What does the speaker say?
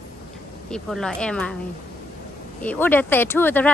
ဟံၣ်ဖိလီၤအဲၣ်မး, အိၣ်ဒီးသဲးထူၣ်သရၣ်